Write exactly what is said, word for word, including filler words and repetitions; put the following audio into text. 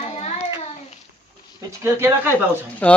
Picture केला काय पावसाने?